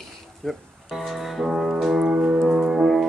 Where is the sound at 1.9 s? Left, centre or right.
Centre.